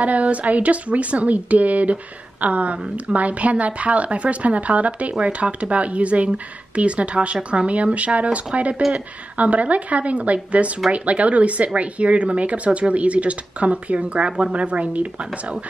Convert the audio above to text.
Shadows. I just recently did my Pan That Palette, my first Pan That Palette update, where I talked about using these Natasha Chromium shadows quite a bit. But I like having like this right, like I literally sit right here to do my makeup, so it's really easy just to come up here and grab one whenever I need one. So